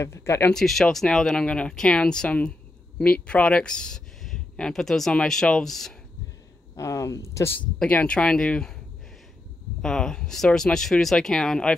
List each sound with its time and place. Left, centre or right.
0.0 s speech: left
0.5 s speech: centre
6.8 s speech: left
7.8 s speech: left
9.8 s speech: centre